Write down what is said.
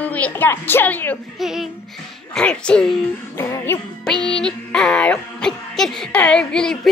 I gotta kill you. I see you beanie. I don't like it. I really,